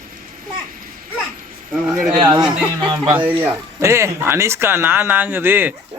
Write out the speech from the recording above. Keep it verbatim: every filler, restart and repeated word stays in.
ஏய், அது தெரியுமாப்பா? ஏ அனிஷ்கா, நான் நாங்குது.